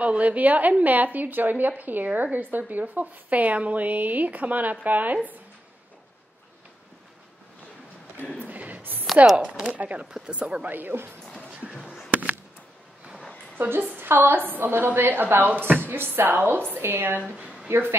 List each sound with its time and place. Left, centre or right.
0.0 s speech: right
8.5 s a sound: right
9.4 s speech: right
10.7 s speech: right
11.7 s a sound: centre
13.6 s a woman's voice: right